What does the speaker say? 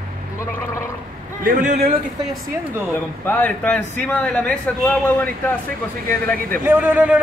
Leo, Leo, Leo, ¿qué estáis haciendo? Pero, compadre, estaba encima de la mesa tu agua, weón, y estaba seco, así que te la quité. Leo, Leo, Leo, Leo.